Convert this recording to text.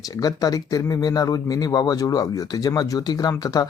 ગત તારીખ 13મી મેના રોજ મિની વાવાઝોડું આવ્યું હતું, જેમાં જ્યોતિગ્રામ તથા